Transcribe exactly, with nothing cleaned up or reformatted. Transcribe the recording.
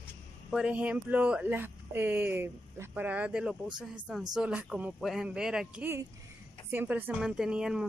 Por ejemplo, las, eh, las paradas de los buses están solas, como pueden ver aquí. Siempre se mantenía el